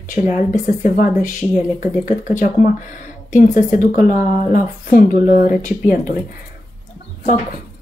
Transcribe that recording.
Cele albe să se vadă și ele cât de cât, căci acum tind să se ducă la fundul recipientului. Fac.